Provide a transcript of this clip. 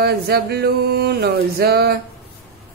ઝબલુનો ઝ.